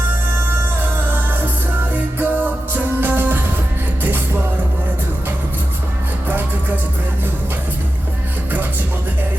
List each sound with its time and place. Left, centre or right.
0.4 s music: right
6.2 s music: right